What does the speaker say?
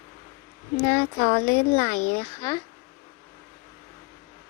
หน้าจอลื่นไหลนะคะ